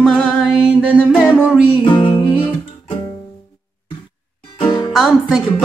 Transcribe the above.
Mind and a memory. I'm thinking.